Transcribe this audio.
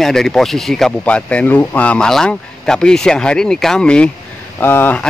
Ada di posisi Kabupaten Malang, tapi siang hari ini kami